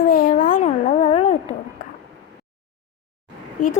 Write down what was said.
വേവാനുള്ള വെള്ളം ഇട്ട് കൊടുക്കാം. ഇത്.